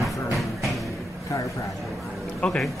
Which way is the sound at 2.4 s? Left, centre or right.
Centre.